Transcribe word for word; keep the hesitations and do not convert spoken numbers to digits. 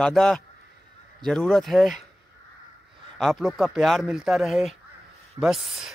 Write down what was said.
ज़्यादा ज़रूरत है, आप लोग का प्यार मिलता रहे बस।